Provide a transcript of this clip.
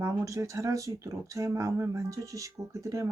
마무리를 잘할 수 있도록 저의 마음을 만져주시고 그들의